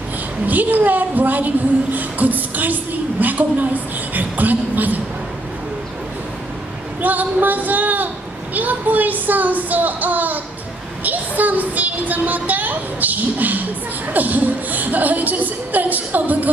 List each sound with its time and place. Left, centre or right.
0.5 s a woman's voice: right
7.0 s a woman's voice: right